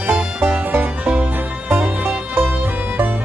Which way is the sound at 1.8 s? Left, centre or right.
Right.